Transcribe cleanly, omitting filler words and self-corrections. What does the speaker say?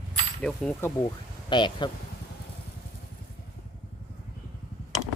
เดี๋ยวหูขบูแตกครับ